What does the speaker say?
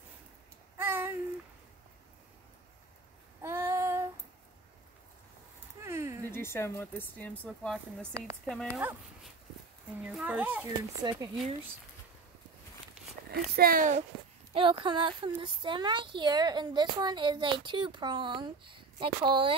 Did you show them what the stems look like when the seeds come out? Oh, in your first year and second years? So it'll come up from the stem right here, and this one is a two-prong, they call it.